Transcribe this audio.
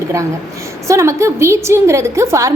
இருக்கிறாங்க. ஸோ நமக்கு வீச்சுங்கிறதுக்கு ஃபார்முலா.